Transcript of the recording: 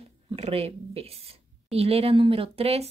revés. Hilera número 3.